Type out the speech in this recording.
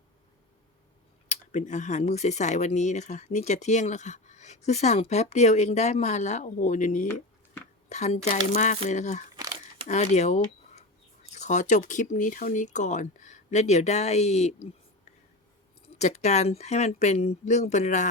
เป็นอาหารมื้อสายๆวันนี้นะคะ นี่จะเที่ยงแล้วค่ะ คือสั่งแป๊บเดียวเองได้มาแล้ว โอ้โห เดี๋ยวนี้ ทันใจมากเลยนะคะ เอาเดี๋ยว ขอจบคลิปนี้เท่านี้ก่อน และเดี๋ยวได้ จัดการให้มันเป็นเรื่องเป็นราว